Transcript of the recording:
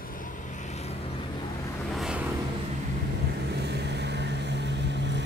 (no speech)